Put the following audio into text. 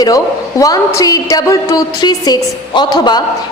0132236 অথবা।